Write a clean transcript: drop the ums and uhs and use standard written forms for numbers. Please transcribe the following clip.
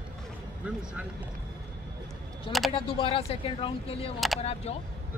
चलो बेटा दोबारा सेकंड राउंड के लिए वहाँ पर आप जाओ।